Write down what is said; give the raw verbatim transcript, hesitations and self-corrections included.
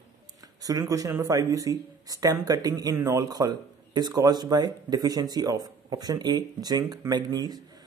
Student, question number five, you see, stem cutting in Knol-Khol is caused by deficiency of option A zinc, manganese,